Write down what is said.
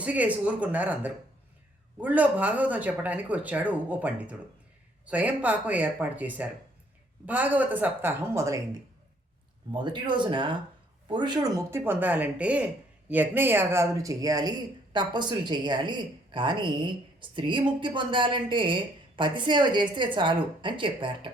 విసిగేసి ఊరుకున్నారు అందరూ. గుళ్ళో భాగవతం చెప్పడానికి వచ్చాడు ఓ పండితుడు. స్వయం పాకం ఏర్పాటు చేశారు. భాగవత సప్తాహం మొదలైంది. మొదటి రోజున పురుషుడు ముక్తి పొందాలంటే యజ్ఞయాగాదులు చెయ్యాలి, తపస్సులు చెయ్యాలి, కానీ స్త్రీ ముక్తి పొందాలంటే పతిసేవ చేస్తే చాలు అని చెప్పారట.